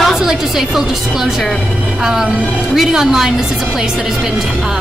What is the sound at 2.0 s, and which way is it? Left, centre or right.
A woman's voice, centre.